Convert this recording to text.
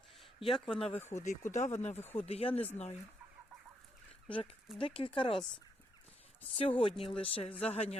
Як вона виходить і куди вона виходить, я не знаю. Вже декілька разів. Сьогодні лише заганяю.